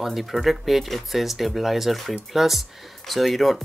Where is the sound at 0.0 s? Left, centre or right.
Centre.